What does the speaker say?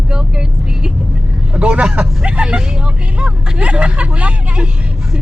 Go, Kirsty. Go na. Ay, okay lang. Hulat kay.